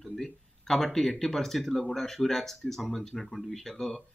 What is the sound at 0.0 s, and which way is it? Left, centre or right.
Speech, centre.